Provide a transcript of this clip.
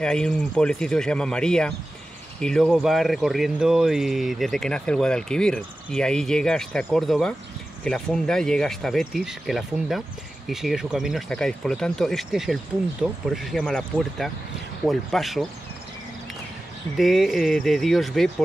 Hay un pueblecito que se llama María, y luego va recorriendo y desde que nace el Guadalquivir, y ahí llega hasta Córdoba, que la funda, llega hasta Betis, que la funda, y sigue su camino hasta Cádiz. Por lo tanto, este es el punto, por eso se llama la puerta o el paso de Diosbe.